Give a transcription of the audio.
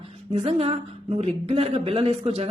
నిజంగా నువ్వు రెగ్యులర్గా బిళ్ళలు వేసుకో జగన్.